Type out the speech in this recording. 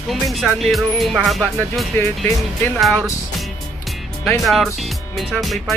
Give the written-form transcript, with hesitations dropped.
Kung minsan mayroong mahaba na duty, 10 hours, 9 hours, minsan may 5.